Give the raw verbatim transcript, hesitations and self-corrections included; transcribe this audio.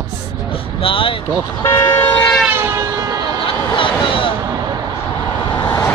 Nein. Doch.